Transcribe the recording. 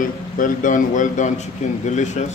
Well done, well done chicken, delicious.